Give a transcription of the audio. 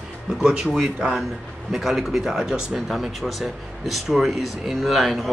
Mi go through it and make a little bit of adjustment and make sure seh the story is in line.